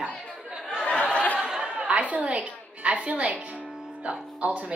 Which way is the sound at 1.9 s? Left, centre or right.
Right.